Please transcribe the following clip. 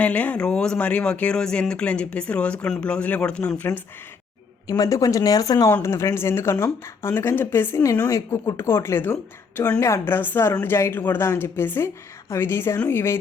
రోజు మరీ ఒకే రోజు ఎందుకులే అని చెప్పేసి రోజుకు 2 బ్లౌజులే కుడుతున్నాను ఫ్రెండ్స్. ఈ మధ్య కొంచెం నీరసంగా ఉంటుంది ఫ్రెండ్స్, ఎందుకనో అందుకని చెప్పేసి నేను ఎక్కువ కుట్టుకోవట్లేదు. చూడండి ఆ డ్రెస్ ఆ 2 జాకెట్లు కుడదామని చెప్పేసి అవి తీసాను. ఇవైతే.